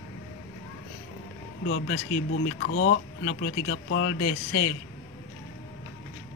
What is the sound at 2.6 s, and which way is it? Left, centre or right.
Speech, left.